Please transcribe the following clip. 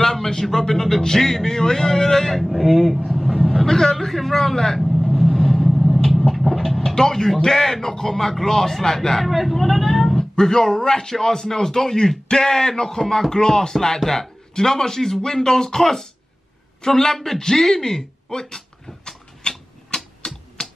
Man, she rubbing on the genie. Look at her looking round like. Don't you dare knock on my glass like that. With your ratchet ass nails, don't you dare knock on my glass like that. Do you know how much these windows cost? From Lamborghini. What?